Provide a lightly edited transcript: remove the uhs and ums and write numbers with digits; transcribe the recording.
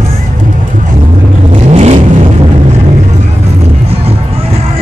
(no speech)